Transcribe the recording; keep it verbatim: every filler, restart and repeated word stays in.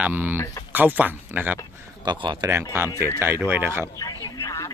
นำเข้าฝั่งนะครับ ก็ขอแสดงความเสียใจด้วยนะครับ